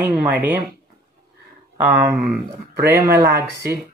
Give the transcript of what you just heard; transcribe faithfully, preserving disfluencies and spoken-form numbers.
ಮಾಡಿ ಫ್ರೇಮೆಲ್ಲ ಹಾಕ್ಸಿ.